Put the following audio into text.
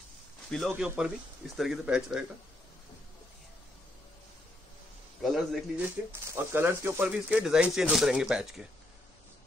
Pillow के ऊपर भी इस तरीके से पैच रहेगा। कलर्स देख लीजिए इसके, और कलर्स के ऊपर भी इसके डिजाइन चेंज होते रहेंगे पैच के।